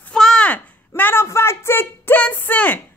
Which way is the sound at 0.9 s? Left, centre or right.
Left.